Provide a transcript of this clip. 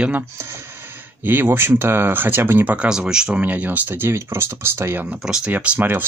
И, в общем-то, хотя бы не показывают, что у меня 99 просто постоянно. Просто я посмотрел.